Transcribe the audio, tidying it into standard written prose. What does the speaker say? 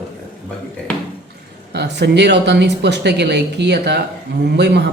बाकी काय नाही. संजय राऊतांनी स्पष्ट केलं आहे की आता मुंबई.